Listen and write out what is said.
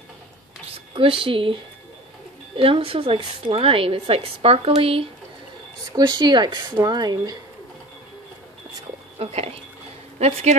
Squishy. It almost feels like slime. It's like sparkly, squishy, like slime. That's cool. Okay. Let's get